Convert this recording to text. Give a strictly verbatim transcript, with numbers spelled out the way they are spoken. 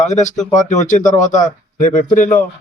Congress party వచ్చిన తర్వాత రేపు ఏప్రిల్లో.